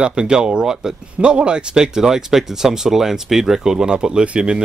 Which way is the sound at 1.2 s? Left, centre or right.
Right.